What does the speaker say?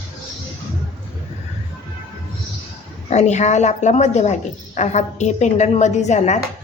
आणि हा आला आपला मध्यभागी. हा हे पेंडंटमध्ये जाणार.